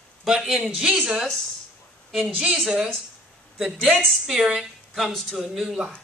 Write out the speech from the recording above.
But in Jesus, the dead spirit comes to a new life.